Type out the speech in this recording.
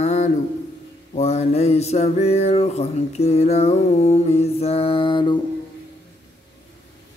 وليس في الخلق له مثال.